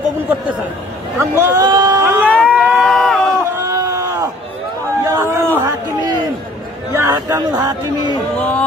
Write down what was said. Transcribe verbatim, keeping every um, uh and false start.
কবুল করতে চান। আল্লাহ ইয়া আহকামুল হাকিমিন, ইয়া আহকামুল হাকিমিন।